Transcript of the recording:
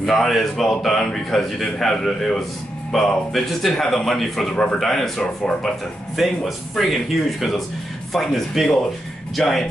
Not as well done because you didn't have the, it was, well, they just didn't have the money for the rubber dinosaur for it, but the thing was friggin' huge because it was fighting this big old giant.